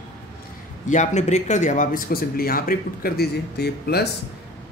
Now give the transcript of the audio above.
ये आपने ब्रेक कर दिया, अब आप इसको सिंपली यहाँ पर ही पुट कर दीजिए, तो ये प्लस।